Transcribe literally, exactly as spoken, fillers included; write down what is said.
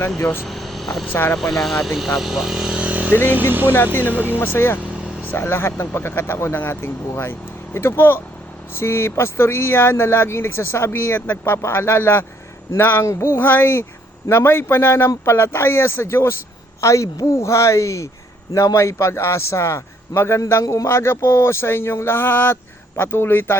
Ng Diyos at sa harapan ng ating kapwa. Piliin din po natin na maging masaya sa lahat ng pagkakataon ng ating buhay. Ito po si Pastor Ian na laging nagsasabi at nagpapaalala na ang buhay na may pananampalataya sa Diyos ay buhay na may pag-asa. Magandang umaga po sa inyong lahat. Patuloy tayo.